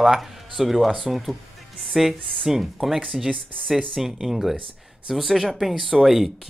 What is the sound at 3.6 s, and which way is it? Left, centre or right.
Speech, centre.